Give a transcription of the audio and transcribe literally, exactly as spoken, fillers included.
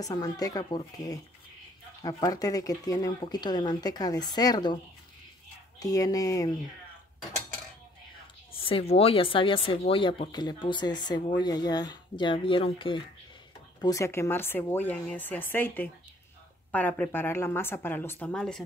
Esa manteca porque aparte de que tiene un poquito de manteca de cerdo, tiene cebolla, sabe a cebolla porque le puse cebolla, ya, ya vieron que puse a quemar cebolla en ese aceite para preparar la masa para los tamales.